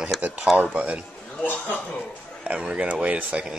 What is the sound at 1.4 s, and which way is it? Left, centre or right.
Speech, left.